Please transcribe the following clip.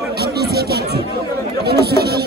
Ak ñi seetaan si. Dañu sóoraale.